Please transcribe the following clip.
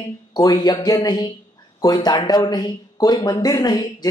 कोई यज्ञ नहीं, कोई तांडव नहीं, कोई मंदिर नहीं।